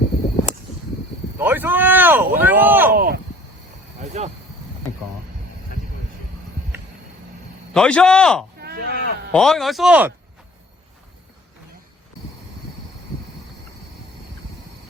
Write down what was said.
Nice! 오늘모! Nice. 그러니까. Nice! 어이, nice!